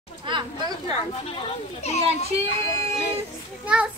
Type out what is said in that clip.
Ah, Digan cheese. No.